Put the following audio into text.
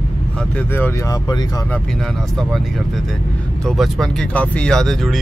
आते थे और यहाँ पर ही खाना पीना नाश्ता पानी करते थे। तो बचपन की काफ़ी यादें जुड़ी।